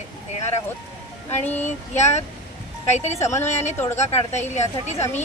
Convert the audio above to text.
देणार आहोत आणि या काहीतरी समन्वयाने तोडगा काढता येईल यासाठीच आम्ही.